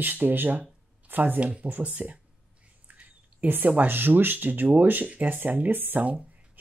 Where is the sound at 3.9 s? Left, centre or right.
Right.